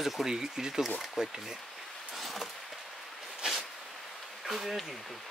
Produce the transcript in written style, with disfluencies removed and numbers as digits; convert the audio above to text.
これ入れとくわ、こうやってね。とりあえず入れとく。